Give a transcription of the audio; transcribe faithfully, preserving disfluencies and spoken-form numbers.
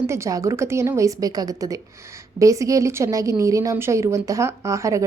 ಜಾಗರೂಕತೆಯನ್ನು ವಹಿಸಬೇಕಾಗುತ್ತದೆ. ಬೇಸಿಗೆಯಲ್ಲಿ ಚೆನ್ನಾಗಿ ನೀರಿನಾಂಶ ಇರುವಂತಹ ಆಹಾರಗಳು.